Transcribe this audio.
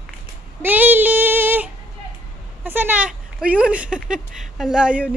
Bailey! Asa na? O yun. Ang layo.